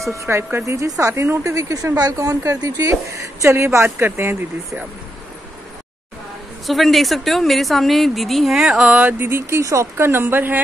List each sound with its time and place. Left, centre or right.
0.1 s a woman's voice: right
0.7 s a woman's voice: right
6.6 s a woman's voice: centre
8.8 s a sound: centre
9.2 s speech: right